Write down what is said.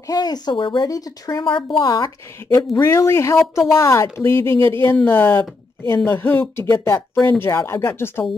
Okay, so we're ready to trim our block. It really helped a lot leaving it in the hoop to get that fringe out. I've got just a